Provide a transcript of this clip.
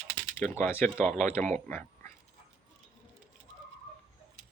จนกว่าเส้นตอกเราจะหมดนะครับ